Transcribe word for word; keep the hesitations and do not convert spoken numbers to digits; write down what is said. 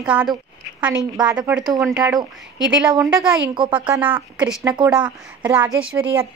కాదు అని బాధపడుతూ ఉంటాడు. ఇదిలా ఉండగా ఇంకో పక్కన కృష్ణ కూడా రాజేశ్వరి.